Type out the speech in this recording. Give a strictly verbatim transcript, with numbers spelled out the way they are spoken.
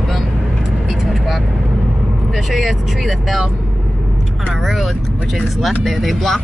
Boom. Eat too much guac. I'm gonna show you guys the tree that fell on our road, which I just left there. They blocked.